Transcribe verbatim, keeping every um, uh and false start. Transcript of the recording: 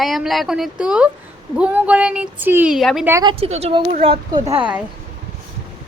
তাই আমরা এখন একটু ঘুমু করে নিচ্ছি। আমি দেখাচ্ছি তোজবাবুর রথ কোথায়।